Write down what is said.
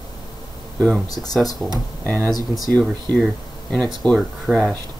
Boom, successful. And as you can see over here, Internet Explorer crashed.